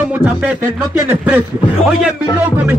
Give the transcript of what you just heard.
Muchas veces no tienes precio. Oye, mi loco me